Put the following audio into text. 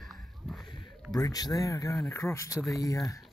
Bridge there going across to the